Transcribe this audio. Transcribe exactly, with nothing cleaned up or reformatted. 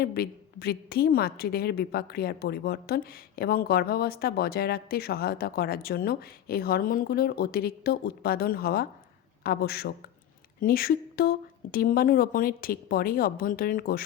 বৃদ্ধি, মাতৃদেহের বিপাকক্রিয়ার পরিবর্তন এবং গর্ভাবস্থা বজায় রাখতে সহায়তা করার জন্য এই হরমোনগুলোর অতিরিক্ত উৎপাদন হওয়া আবশ্যক। নিষিক্ত ডিম্বাণু রোপণের ঠিক পরেই অভ্যন্তরীণ কোষ।